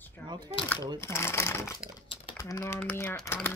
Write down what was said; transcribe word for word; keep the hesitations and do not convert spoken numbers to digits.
Okay, so it comes in this. I normally I'm.